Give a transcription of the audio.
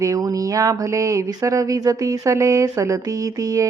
देऊनिया भले विसरवी जती सले सलती तिये.